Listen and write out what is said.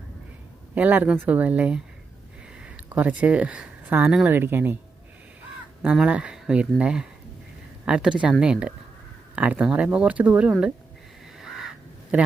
എല്ലാവർക്കും സുഖമല്ലേ? കുറച്ച് സാധനങ്ങൾ മേടിക്കാനേ നമ്മളെ വീടിന്റെ അടുത്തൊരു ചന്തയുണ്ട്. അടുത്തെന്ന് പറയുമ്പോൾ കുറച്ച് ദൂരമുണ്ട്.